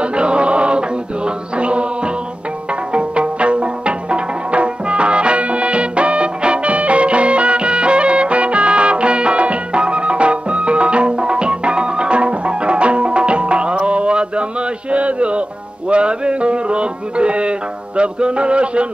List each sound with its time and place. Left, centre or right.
0.0 s music: right
2.9 s music: right
14.9 s a sound: right
15.9 s music: right